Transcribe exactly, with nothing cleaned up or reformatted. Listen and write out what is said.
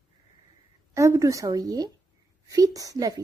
እብዱ ሰውዬ ፊት ለፊት።